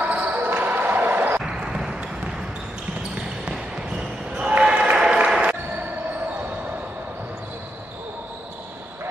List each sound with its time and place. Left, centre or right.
0.0 s basketball bounce: right
1.4 s a sound: centre
3.4 s basketball bounce: centre
5.0 s applause: centre